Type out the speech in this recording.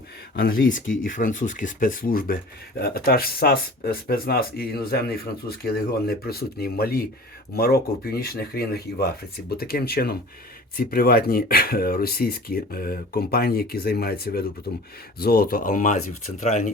Англійські і французькі спецслужби, та ж САС, спецназ і іноземний французький легіон не присутній в Малі, в Марокко, в північних країнах і в Африці. Бо таким чином ці приватні російські компанії, які займаються видобутком золота, алмазів в Центральній